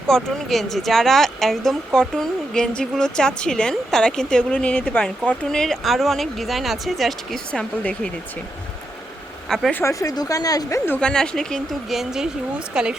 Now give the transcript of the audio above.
Cotton গেঞ্জি, যারা একদম কটন গেঞ্জিগুলো চাচ্ছিলেন তারা কিন্তু এগুলো নিয়ে নিতে পারেন। কটনের আরও অনেক ডিজাইন আছে, জাস্ট কিছু স্যাম্পল দেখিয়ে দিচ্ছি। আপনারা সরাসরি দোকানে আসবেন, দোকানে আসলে কিন্তু গেঞ্জির হিউজ কালেকশন।